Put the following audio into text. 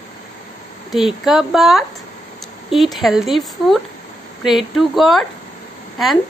Take a bath, eat healthy food, pray to God and